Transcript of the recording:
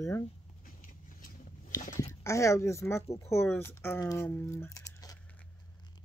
I have this Michael Kors.